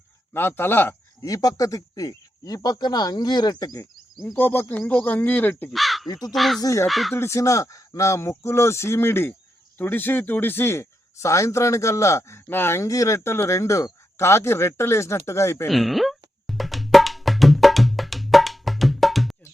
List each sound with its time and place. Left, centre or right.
0.3 s speech: left
1.2 s speech: left
4.4 s speech: left
5.7 s speech: centre
6.1 s speech: left
6.3 s speech: centre
6.6 s speech: left
6.8 s speech: centre
7.3 s speech: left
12.5 s speech: left
12.8 s speech: left
15.7 s music: centre